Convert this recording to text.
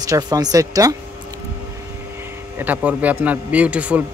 Front সাইডটা এটা পড়বে আপনার বিউটিফুল।